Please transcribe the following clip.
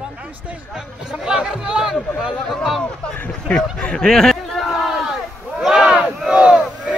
Isang lakar na lang. Ayan. 1, 2,